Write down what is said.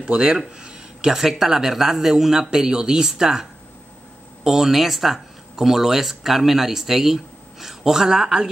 Poder que afecta la verdad de una periodista honesta como lo es Carmen Aristegui. Ojalá alguien